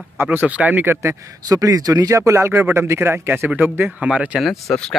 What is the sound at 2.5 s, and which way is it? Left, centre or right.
Speech, right.